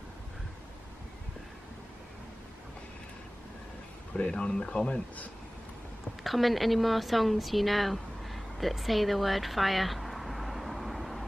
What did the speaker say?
Put it down in the comments. Comment any more songs you know that say the word fire.